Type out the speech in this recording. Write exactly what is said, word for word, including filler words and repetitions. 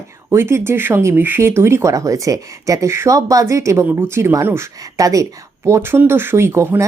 ঐতিহ্যের সঙ্গে মিশিয়ে তৈরি করা হয়েছে, যাতে সব বাজেট এবং রুচির মানুষ তাদের পছন্দসই গহনা।